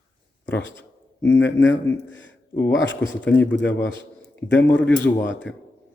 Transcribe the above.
Просто не важко сатані буде вас деморалізувати.